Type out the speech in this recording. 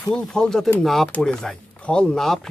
ফুল ফল যাতে না পড়ে যায়, ফল না।